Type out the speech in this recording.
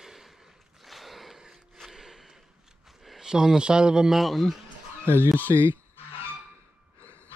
It's on the side of a mountain, as you see.